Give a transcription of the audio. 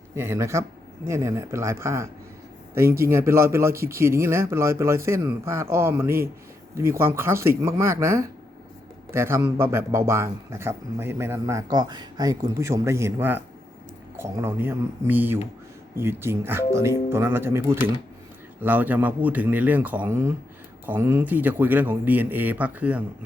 เนี่ยเห็นไหมครับเนี่ยเป็นลายผ้า แต่จริงๆไงเป็นรอยขีดๆอย่างนี้นะเป็นรอยเส้นพาดอ้อมมันนี่จะมีความคลาสสิกมากๆนะ แต่ทำแบบเบาบางนะครับ ไม่นั่นมากก็ให้คุณผู้ชมได้เห็นว่า ของเราเนี้ยมีอยู่จริงอ่ะตอนนี้ตรงนั้นเราจะไม่พูดถึง เราจะมาพูดถึงในเรื่องของที่จะคุยกันเรื่องของ DNA พระเครื่อง